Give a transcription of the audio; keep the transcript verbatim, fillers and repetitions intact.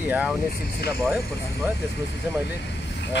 यहाँ आउने सिलसिला भयो, प्रोसेस भयो। त्यसपछि चाहिँ मैले।